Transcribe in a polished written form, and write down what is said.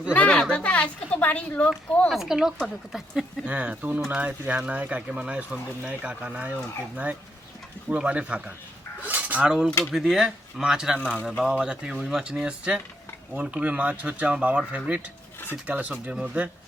না দাদা, আজকে তো বাড়ির লোক কম। আজকে লোক পাবে কোথায়? হ্যাঁ, তনু নাই, ত্রিহা নাই, কাকিমা নাই, সন্দীপ নাই, কাকা নাই, অঙ্কিত নাই, পুরো বাড়ি ফাঁকা। আর ওলকপি দিয়ে মাছ রান্না হবে। বাবা বাজার থেকে রুই মাছ নিয়ে এসছে। ওলকপি মাছ হচ্ছে আমার বাবার ফেভারিট শীতকালের সবজির মধ্যে।